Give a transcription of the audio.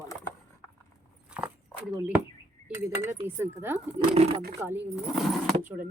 ఇదిగోండి, ఈ విధంగా తీసాం కదా. ఇది టబ్బు ఖాళీ ఉంది చూడండి.